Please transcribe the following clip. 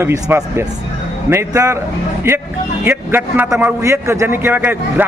વિશ્વાસ બેસશે. નહીતર એક એક ઘટના તમારું એક જેને કહેવાય કે.